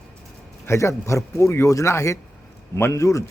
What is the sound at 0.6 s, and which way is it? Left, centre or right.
A man's voice, left.